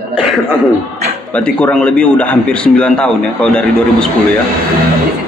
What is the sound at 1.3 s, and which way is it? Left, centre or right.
A man's voice, centre.